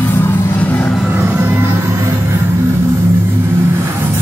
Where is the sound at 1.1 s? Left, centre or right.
Right.